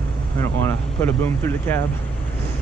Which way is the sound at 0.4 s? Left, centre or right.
Centre.